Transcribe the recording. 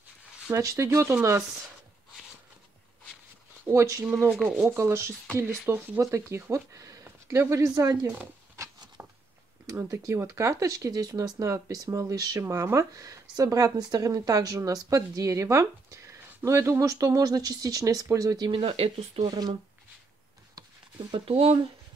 Значит, идет у нас очень много, около 6 листов вот таких вот для вырезания. Вот такие вот карточки. Здесь у нас надпись «Малыш и мама». С обратной стороны также у нас под дерево. Но я думаю, что можно частично использовать именно эту сторону. Потом.